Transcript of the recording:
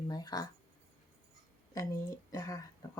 ไหมคะ อันนี้นะคะแล้ว